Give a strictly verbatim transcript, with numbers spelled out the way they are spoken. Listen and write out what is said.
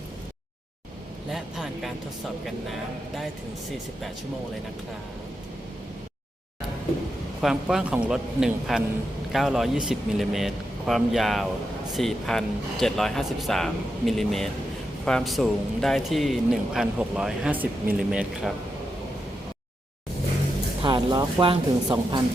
และผ่านการทดสอบกันน้ำได้ถึง สี่สิบแปด ชั่วโมงเลยนะครับ ความกว้างของรถ พันเก้าร้อยยี่สิบมิลลิเมตร ความยาว สี่พันเจ็ดร้อยห้าสิบสามมิลลิเมตร ความสูงได้ที่ พันหกร้อยห้าสิบมิลลิเมตรครับ ฐานล้อกว้างถึง